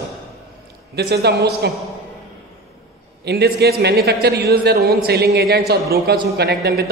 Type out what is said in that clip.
This is the most. In this case, manufacturer uses their own selling agents or brokers who connect them with